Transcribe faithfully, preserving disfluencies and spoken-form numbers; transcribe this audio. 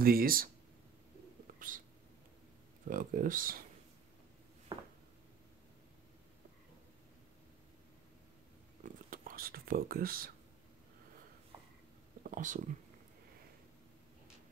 These. Oops. Focus. It wants to focus. Awesome.